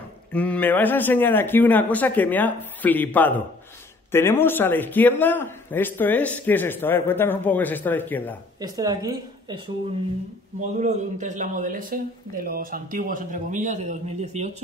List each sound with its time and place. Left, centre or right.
0.3 s a man's voice: centre
8.5 s a woman's voice: centre
10.8 s speech: right